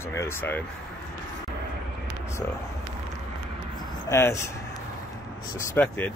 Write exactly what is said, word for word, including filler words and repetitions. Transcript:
On the other side. So, as suspected,